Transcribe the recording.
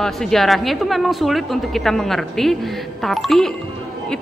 Sejarahnya itu memang sulit untuk kita mengerti, tapi